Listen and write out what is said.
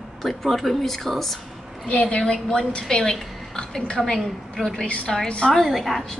Like Broadway musicals. Yeah, they're like wanting to be like up and coming Broadway stars. Are they like actually?